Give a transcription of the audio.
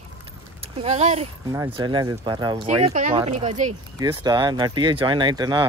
நல்லா இருக்கு. என்ன ஜாலியாக இருக்குது பாரு. சீக்கிரம் கல்யாணம் பண்ணிக்கோ அஜய். எஸ்டா, நான் டிஏ ஜாயின் ஆயிட்டேன்னா.